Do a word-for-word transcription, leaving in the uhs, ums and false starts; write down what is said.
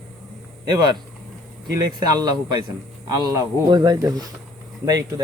এবার কি লিখছে? আল্লাহু পাইছেন, আল্লাহু। ওই ভাই দেখো। ভাই একটু।